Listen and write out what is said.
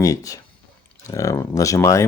Нажимаємо.